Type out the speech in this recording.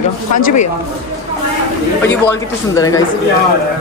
हाँ जी भैया। और ये वॉल कितनी सुंदर है गाइस।